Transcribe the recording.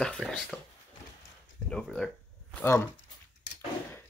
Out there still. And over there.